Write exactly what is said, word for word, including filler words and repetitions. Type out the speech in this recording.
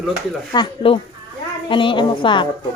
รถที่ละ อ่ะลุง อันนี้เอามาฝาก